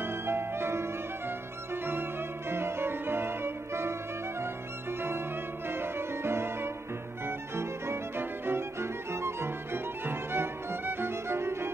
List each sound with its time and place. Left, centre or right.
0.0 s music: right
2.5 s music: right
5.7 s music: right
7.2 s violin: right